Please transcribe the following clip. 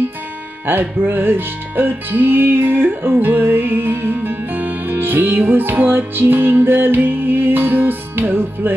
I brushed a tear away. She was watching the little snowflakes.